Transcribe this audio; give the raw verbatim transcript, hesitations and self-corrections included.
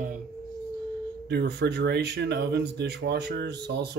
Uh, do refrigeration, ovens, dishwashers, all sorts.